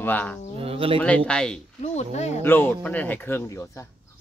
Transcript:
ว่า เออ ก็เลย มันเลยได้ รูดเลย โหลดมันได้ให้เครื่องเดียวซะ